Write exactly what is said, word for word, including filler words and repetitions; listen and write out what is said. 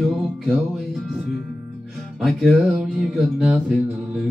You're going through. My girl, you got nothing to lose.